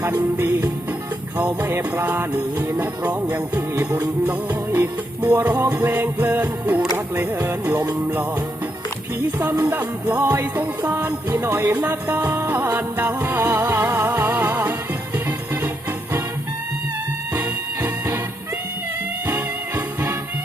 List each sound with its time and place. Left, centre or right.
0.0 s music: right
9.4 s music: right
17.3 s music: right
19.3 s music: right